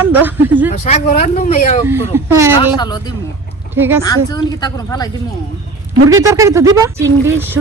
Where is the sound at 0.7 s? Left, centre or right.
Left.